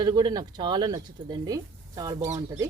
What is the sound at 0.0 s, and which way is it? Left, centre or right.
Speech, centre.